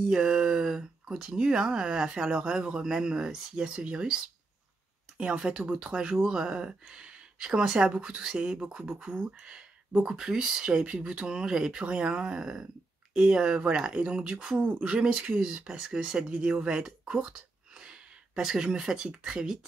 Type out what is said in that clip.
Continuent, hein, à faire leur œuvre même s'il y a ce virus. Et en fait, au bout de 3 jours, j'ai commencé à beaucoup tousser, beaucoup, beaucoup, beaucoup plus. J'avais plus de boutons, j'avais plus rien. Et voilà. Et donc du coup, je m'excuse parce que cette vidéo va être courte, parce que je me fatigue très vite.